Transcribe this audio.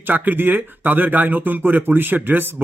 চাকরি দিয়ে তাদের গায়ে নতুন করে পুলিশের ড্রেস।